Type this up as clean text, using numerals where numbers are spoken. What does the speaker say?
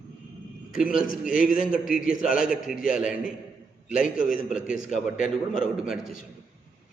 Criminals ఏ విధంగా treat చేస్తారో అలాగే ట్రీట్ చేయాలండి, లైంగిక వేధింపుల కేసు కాబట్టి అని కూడా మరొక డిమాండ్ చేసిండు.